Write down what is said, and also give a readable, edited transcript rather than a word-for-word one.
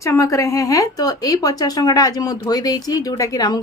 चमक रहे हैं। ତ ଏଇ 50 ଟଙ୍କାଟା ଆଜି ମୁଁ ଧୋଇ ଦେଇଛି, ଯୋଉଟାକି ରାମ।